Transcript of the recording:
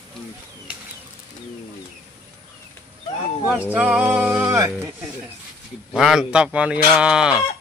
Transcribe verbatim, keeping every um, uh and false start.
Bos coy. Mantap mania.